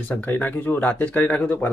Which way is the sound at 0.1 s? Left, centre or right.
Left.